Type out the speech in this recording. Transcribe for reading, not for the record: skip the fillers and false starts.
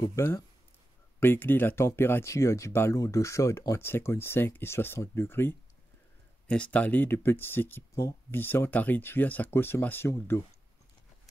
Au bain, régler la température du ballon d'eau chaude entre 55 et 60 degrés. Installer de petits équipements visant à réduire sa consommation d'eau.